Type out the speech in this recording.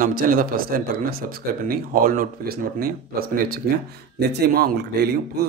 நம்ம சேனல் தான் first time பார்க்குறீங்கன்னா சப்ஸ்கிரைப் பண்ணி ஆல் நோட்டிஃபிகேஷன் பட்டனையும் ப்ரெஸ் பண்ணி வச்சுக்கோங்க. நிச்சயமாக உங்களுக்கு டெய்லியும் புது